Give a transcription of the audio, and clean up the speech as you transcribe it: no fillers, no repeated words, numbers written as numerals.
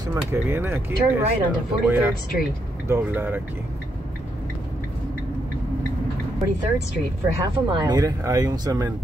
Que viene aquí. Turn right onto 43rd Street. Doblar aquí. 43rd Street for half a mile. Mire, hay un cementerio.